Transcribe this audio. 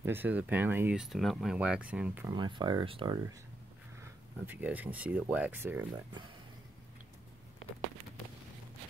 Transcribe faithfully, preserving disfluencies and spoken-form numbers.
This is a pan I use to melt my wax in for my fire starters. I don't know if you guys can see the wax there, but.